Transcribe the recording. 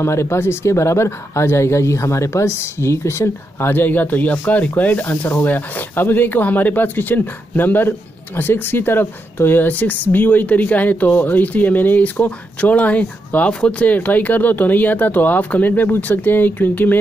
हमारे पास इसके बराबर आ जाएगा। ये हमारे पास ये क्वेश्चन आ जाएगा। तो ये आपका रिक्वायर्ड आंसर हो गया। अब देखो हमारे पास क्वेश्चन नंबर 6 की तरफ, तो 6 भी वही तरीका है, तो इसलिए मैंने इसको छोड़ा है। तो आप खुद से ट्राई कर दो, तो नहीं आता तो आप कमेंट में पूछ सकते हैं, क्योंकि मैं।